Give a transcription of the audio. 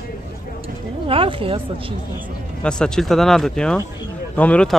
Нархи 140. 140 тада надодӣ, а? Номеро.